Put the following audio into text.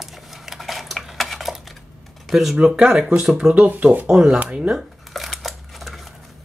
Per sbloccare questo prodotto online.